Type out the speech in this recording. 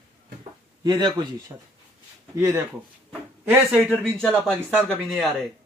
ये देखो जी, ये देखो, ऐसे हीटर भी इंशाल्लाह पाकिस्तान का भी नहीं आ रहे।